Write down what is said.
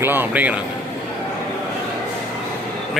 அப்படிங்கிறாங்க.